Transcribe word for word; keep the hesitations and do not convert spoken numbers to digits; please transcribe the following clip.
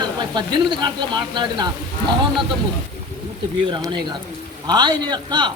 పద్దెనిమిది గంటలు మాట్లాడిన మహోన్నతము మూర్తి బివి రమణయ్య గారు. ఆయన యొక్క.